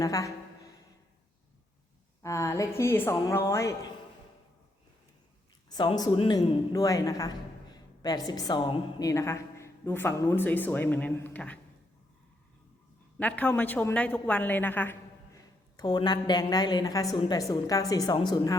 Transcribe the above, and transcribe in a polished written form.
นะคะ เลขที่200 201ด้วยนะคะ82นี่นะคะ ดูฝั่งนู้นสวยๆเหมือนกันค่ะ นัดเข้ามาชมได้ทุกวันเลยนะคะ โทรนัดแดงได้เลยนะคะ 08094205